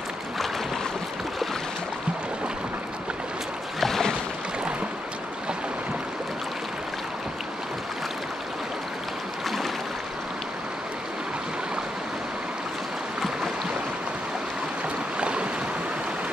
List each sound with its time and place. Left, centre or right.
3.8 s boat: centre
15.1 s stream: right